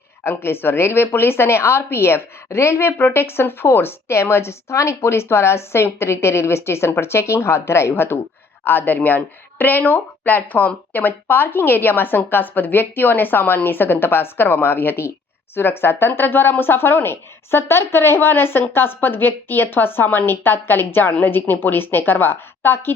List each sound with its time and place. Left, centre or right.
0.3 s a woman's voice: left